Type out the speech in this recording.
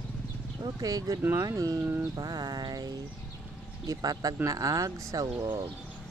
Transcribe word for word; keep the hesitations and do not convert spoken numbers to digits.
Okay, good morning. Bye. Gipatag na ag sawog.